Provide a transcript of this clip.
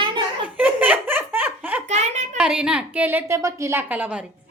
काय नाही. भारी ना केले ते बघ की लाखाला भारी.